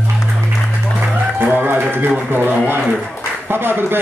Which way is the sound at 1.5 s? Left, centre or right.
Right.